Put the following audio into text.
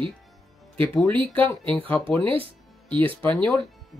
Que publican en japonés y español.